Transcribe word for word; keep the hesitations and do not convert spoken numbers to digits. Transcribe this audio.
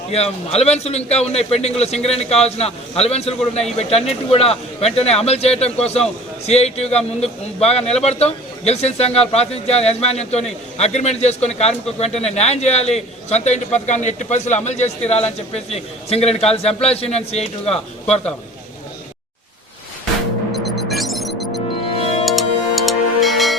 అలవెన్సులు ఇంకా ఉన్నాయి పెండింగ్లో. సింగరేణికి కావాల్సిన అలవెన్సులు కూడా ఉన్నాయి. వీటన్నిటిని కూడా వెంటనే అమలు చేయడం కోసం సిఐటియుగా ముందు బాగా నిలబడతాం. గెలిచిన సంఘాల ప్రాతినిధ్య యాజమాన్యంతో అగ్రిమెంట్ చేసుకుని కార్మికులకు వెంటనే న్యాయం చేయాలి. సొంత ఇంటి పథకాన్ని ఎట్టి పరిస్థితులు అమలు చేసి తీరాలని చెప్పేసి సింగరేణి collieries employees union సిఐటియుగా కోరుతా ఉన్నాం.